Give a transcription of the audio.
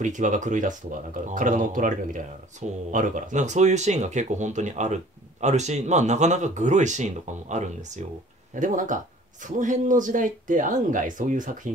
プリキュアが狂い出すとか、なんか体乗っ取られるみたいな、そう。あるからさ。なんかそういうシーンが結構本当にあるし、まあなかなかグロいシーンとかもあるんですよ。でもなんか、その辺の時代って案外そういう作品。